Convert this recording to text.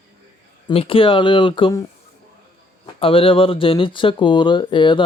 മിക്ക ആളുകൾക്കും അവരവർ ജനിച്ച കൂറ്.